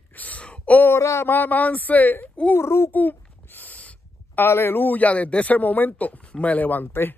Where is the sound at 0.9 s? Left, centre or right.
Left.